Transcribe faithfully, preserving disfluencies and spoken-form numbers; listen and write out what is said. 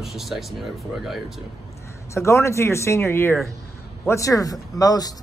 Just texted me right before I got here too. So going into your senior year, what's your most